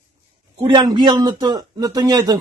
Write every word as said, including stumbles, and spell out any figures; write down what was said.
Kur janë mbjellë në të, në të njëjtën.